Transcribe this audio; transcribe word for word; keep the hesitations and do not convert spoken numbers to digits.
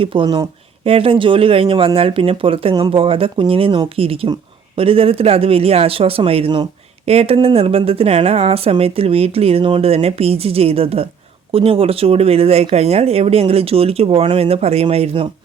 പോന്നു. ഏട്ടൻ ജോലി കഴിഞ്ഞ് വന്നാൽ പിന്നെ പുറത്തെങ്ങും പോകാതെ കുഞ്ഞിനെ നോക്കിയിരിക്കും. ഒരു തരത്തിൽ അത് വലിയ ആശ്വാസമായിരുന്നു. ഏട്ടന്റെ നിർബന്ധത്തിനാണ് ആ സമയത്തിൽ വീട്ടിലിരുന്നു കൊണ്ട് തന്നെ പി ജി ചെയ്തത്. കുഞ്ഞ് കുറച്ചുകൂടി വലുതായി കഴിഞ്ഞാൽ എവിടെയെങ്കിലും ജോലിക്ക് പോകണമെന്ന് പറയുമായിരുന്നു.